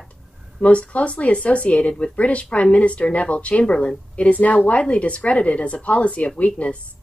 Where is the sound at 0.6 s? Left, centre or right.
Left.